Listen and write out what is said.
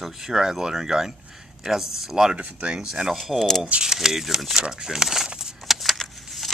So here I have the lettering guide. It has a lot of different things and a whole page of instructions.